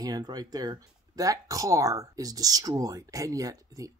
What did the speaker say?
Hand right there. That car is destroyed, and yet the